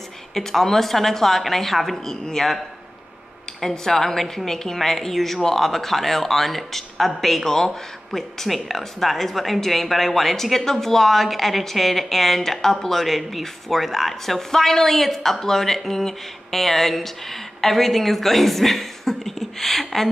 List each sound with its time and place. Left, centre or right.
0.3 s speech: centre
2.2 s speech: centre
3.6 s speech: centre
7.4 s speech: centre